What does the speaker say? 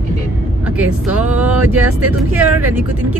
Indeed. Oke, so just stay tune here dan ikutin kita.